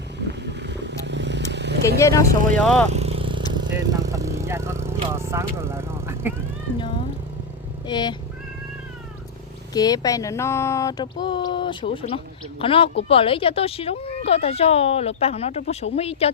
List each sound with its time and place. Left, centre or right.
0.3 s vehicle: right
2.0 s speech: centre
2.9 s vehicle: right
3.5 s speech: centre
7.9 s speech: centre
9.7 s speech: centre